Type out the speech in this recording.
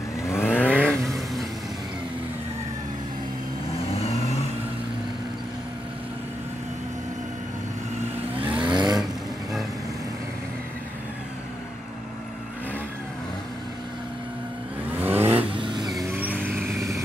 (no speech)